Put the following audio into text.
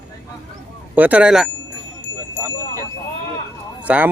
เปิดเท่าไหรละ เปิด37,000